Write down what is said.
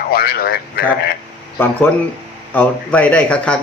อ่อนเลยเลย ครับ บางคนเอาไว้ได้คักๆ